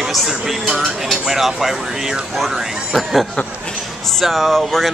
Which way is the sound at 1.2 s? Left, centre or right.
Centre.